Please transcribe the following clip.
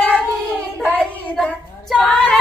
धई।